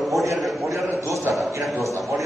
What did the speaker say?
మోడీ గారు దోస్తాట, ఈయన దోస్తా మోడీ.